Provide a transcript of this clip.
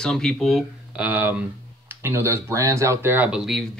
Some people, you know, there's brands out there. I believe